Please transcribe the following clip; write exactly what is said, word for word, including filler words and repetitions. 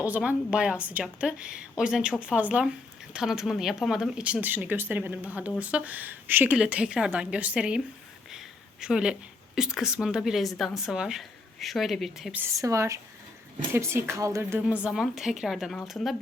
O zaman bayağı sıcaktı. O yüzden çok fazla tanıtımını yapamadım. İçin dışını gösteremedim daha doğrusu. Şu şekilde tekrardan göstereyim. Şöyle üst kısmında bir rezidansı var. Şöyle bir tepsisi var. Tepsiyi kaldırdığımız zaman tekrardan altında.